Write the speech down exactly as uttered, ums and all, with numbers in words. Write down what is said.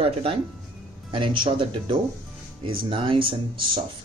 At a time and ensure that the dough is nice and soft.